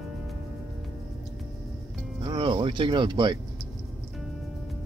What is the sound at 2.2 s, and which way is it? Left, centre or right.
Music, centre.